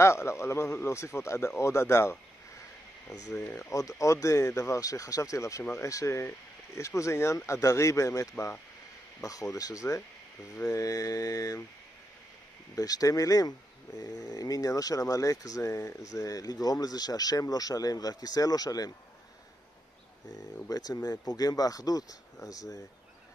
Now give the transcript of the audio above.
למה להוסיף עוד אדר? אז עוד דבר שחשבתי עליו, שמראה שיש פה איזה עניין אדרי באמת בחודש הזה, ובשתי מילים, אם עניינו של עמלק זה לגרום לזה שהשם לא שלם והכיסא לא שלם, הוא בעצם פוגם באחדות, אז.